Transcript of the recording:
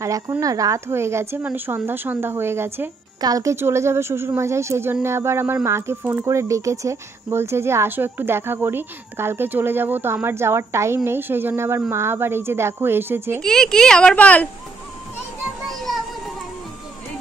আর এখন না রাত হয়ে গেছে, মানে সন্ধ্যা সন্ধ্যা হয়ে গেছে। কালকে চলে যাবে শ্বশুরমশাই, সেই জন্য আবার আমার মাকে ফোন করে ডেকেছে, বলছে যে আসো একটু দেখা করি, কালকে চলে যাব, তো আমার যাওয়ার টাইম নেই, সেই জন্য আবার মা আবার এই যে দেখো এসেছে। কি কি আবার বল।